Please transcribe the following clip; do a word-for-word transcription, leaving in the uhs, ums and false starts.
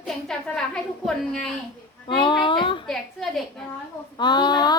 เจ๋งจับสลากให้ทุกคนไง ให้ให้แจกแจกเสื้อเด็กไง อ๋อ